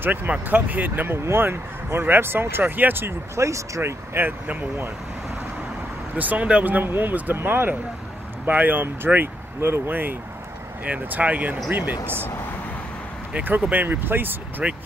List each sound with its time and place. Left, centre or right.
0.0 s speech: right
1.1 s speech: right
3.3 s speech: right
3.8 s speech: right
4.5 s speech: right
6.1 s speech: right
13.3 s speech: right
14.6 s speech: centre